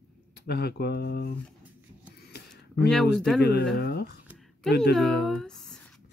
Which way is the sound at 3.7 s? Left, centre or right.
Left.